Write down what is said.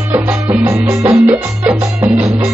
(no speech)